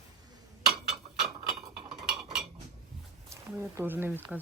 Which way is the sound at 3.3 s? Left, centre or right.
Centre.